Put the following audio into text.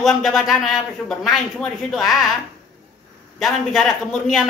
Uang jabatan apa bermain semua di situ. Jangan bicara kemurnian.